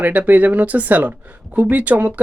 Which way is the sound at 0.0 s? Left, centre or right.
Right.